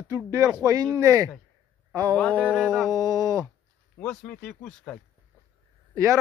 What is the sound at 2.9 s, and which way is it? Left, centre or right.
Speech, right.